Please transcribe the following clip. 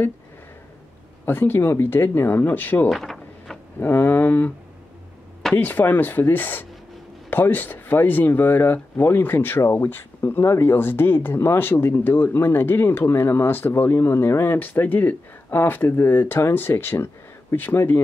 I think he might be dead now, I'm not sure. He's famous for this post-phase inverter volume control, which nobody else did. Marshall didn't do it, and when they did implement a master volume on their amps, they did it after the tone section, which made the